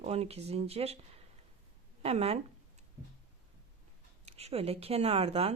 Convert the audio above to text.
12 zincir. Hemen şöyle kenardan.